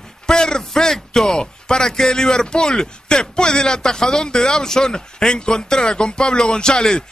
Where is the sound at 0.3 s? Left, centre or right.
Centre.